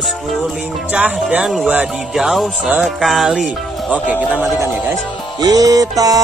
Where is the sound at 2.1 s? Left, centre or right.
Centre.